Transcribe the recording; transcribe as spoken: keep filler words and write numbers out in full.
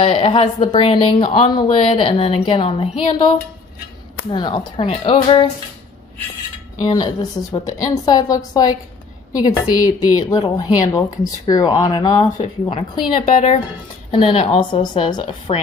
It has the branding on the lid and then again on the handle. And then I'll turn it over, and this is what the inside looks like. You can see the little handle can screw on and off if you want to clean it better. And then it also says Fran.